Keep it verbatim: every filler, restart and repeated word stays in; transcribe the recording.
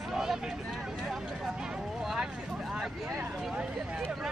Oh, I can, I, yeah.